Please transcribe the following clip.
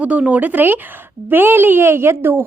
ನೋಡಿದ್ರೆ ಬೇಲಿಯೇ ಎದ್ದು.